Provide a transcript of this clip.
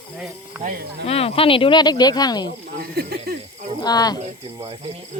ทางนี้ดูแลเด็กๆทางนี้ กินไว้